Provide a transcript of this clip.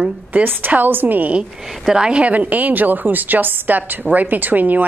This tells me that I have an angel who's just stepped right between you